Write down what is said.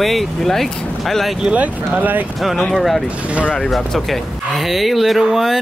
Wait, you like? I like, you like? I like. No, no more rowdy. No more rowdy, Rob. It's okay. Hey, little one.